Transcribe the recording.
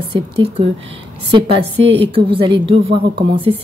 Accepter que c'est passé et que vous allez devoir recommencer.